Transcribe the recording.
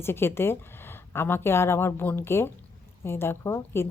খেতে আমাকে আর আমার বোনকে। এই দেখো।